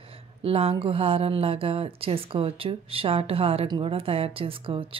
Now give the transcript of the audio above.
Long హారం లాగా చేసుకోవచ్చు, షార్ట్ హారం కూడా తయారు చేసుకోవచ్చు.